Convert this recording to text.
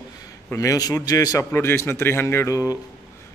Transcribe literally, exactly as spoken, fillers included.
ఇప్పుడు మేము షూట్ చేసి అప్లోడ్ చేసిన త్రీ హండ్రెడ్.